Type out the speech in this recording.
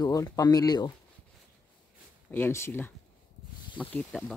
All family oh. Ayan sila. Makita ba?